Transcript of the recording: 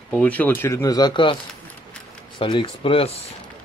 Получил очередной заказ с Алиэкспресс.